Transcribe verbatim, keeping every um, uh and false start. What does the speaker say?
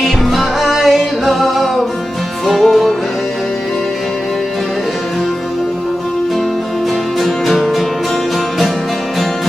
My love forever.